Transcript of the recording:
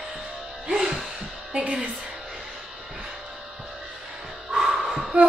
Thank goodness.